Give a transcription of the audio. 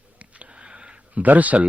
دراصل۔